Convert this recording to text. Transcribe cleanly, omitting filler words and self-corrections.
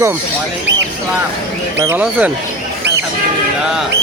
ভাই ভালো আছেন? আলহামদুলিল্লাহ।